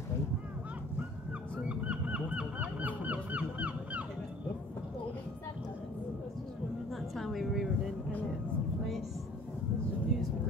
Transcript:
That time we were in Elliot's place. The views were